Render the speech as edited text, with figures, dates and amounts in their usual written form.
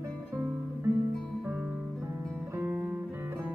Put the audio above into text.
(no speech)